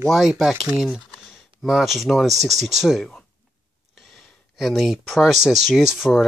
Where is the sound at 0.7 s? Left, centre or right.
Centre.